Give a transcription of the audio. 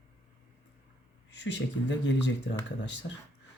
Şu şekilde gelecektir arkadaşlar.